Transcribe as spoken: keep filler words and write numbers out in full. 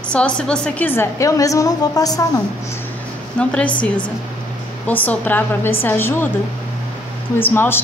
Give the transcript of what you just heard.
Só se você quiser. Eu mesmo não vou passar, não. Não precisa. Vou soprar pra ver se ajuda. O esmalte.